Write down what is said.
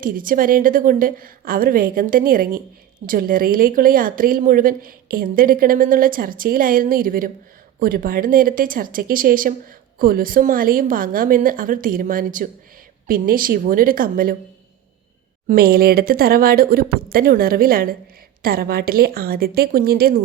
തിരിച്ചു വരേണ്ടതുകൊണ്ട് അവർ വേഗം തന്നെ ഇറങ്ങി. ജ്വല്ലറിയിലേക്കുള്ള യാത്രയിൽ മുഴുവൻ എന്തെടുക്കണമെന്നുള്ള ചർച്ചയിലായിരുന്നു ഇരുവരും. ഒരുപാട് നേരത്തെ ചർച്ചയ്ക്ക് ശേഷം കൊലുസും മാലയും വാങ്ങാമെന്ന് അവർ തീരുമാനിച്ചു. പിന്നെ ശിവുവിനൊരു കമ്മലും. മേലേടത്ത് തറവാട് ഒരു പുത്തൻ ഉണർവിലാണ്. തറവാട്ടിലെ ആദ്യത്തെ കുഞ്ഞിന്റെ.